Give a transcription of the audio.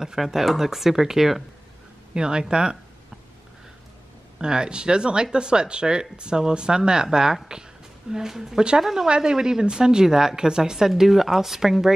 The front, that would look super cute. You don't like that? All right, she doesn't like the sweatshirt, so we'll send that back. Which I don't know why they would even send you that, because I said do all spring break.